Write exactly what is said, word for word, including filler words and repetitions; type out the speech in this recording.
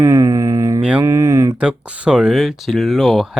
명덕솔 진로.